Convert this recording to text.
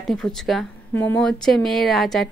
ফুচকা। মোমো হচ্ছে মেয়ের আর।